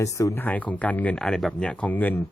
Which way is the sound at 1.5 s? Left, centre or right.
Centre.